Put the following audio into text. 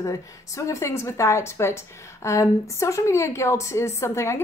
the swing of things with that. But social media guilt is something I'm